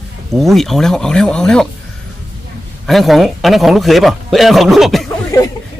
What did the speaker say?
อุ้ยเอาแล้วเอาแล้วเอาแล้ว อันนั้นของลูกเขยเปล่ะเฮ้ยอันนั้นของลูก